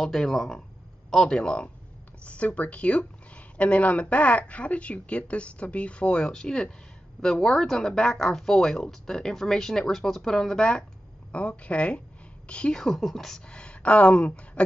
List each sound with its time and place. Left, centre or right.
0.0 s speech: centre
12.8 s speech: centre; by 14.6 s left